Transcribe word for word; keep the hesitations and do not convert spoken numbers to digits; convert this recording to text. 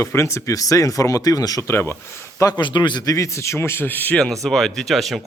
В принципі, все інформативне, що треба. Також, друзі, дивіться, чому ще- ще називають дитячим.